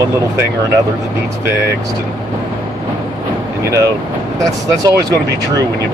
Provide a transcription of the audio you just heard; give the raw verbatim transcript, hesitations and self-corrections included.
One little thing or another that needs fixed, and, and you know, that's, that's always gonna be true when you